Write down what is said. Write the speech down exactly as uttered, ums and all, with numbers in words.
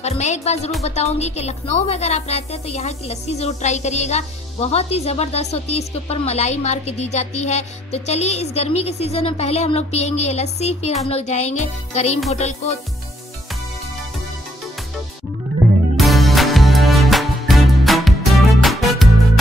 पर मैं एक बात ज़रूर बताऊंगी कि लखनऊ में अगर आप रहते हैं तो यहाँ की लस्सी ज़रूर ट्राई करिएगा, बहुत ही ज़बरदस्त होती है। इसके ऊपर मलाई मार के दी जाती है। तो चलिए इस गर्मी के सीज़न में पहले हम लोग पियेंगे ये लस्सी, फिर हम लोग जाएंगे करीम होटल को।